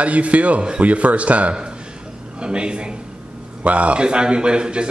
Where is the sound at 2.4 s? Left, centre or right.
Right.